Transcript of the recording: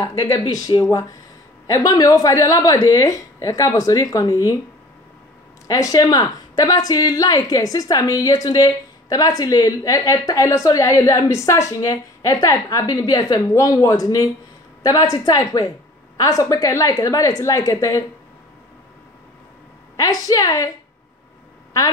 Gẹ́gẹ́ bí ìṣe wa, ẹ̀gbọ́n mi Owófadé Ọlábọ̀dé, ẹ káàbọ̀ sórí ìkànnì yìí. Ẹ ṣé mà. Tẹ bá ti like ẹ, sister mi Yétúndé, tẹ bá ti lè ẹ lọ sórí ayélujára níbi search yẹn, ẹ type Àbínibí FM, one word ni. Tẹ bá ti type ẹ, á sọ pé kẹ like ẹ. Tẹ bá dẹ̀ ti like ẹ, tẹ ẹ share ẹ.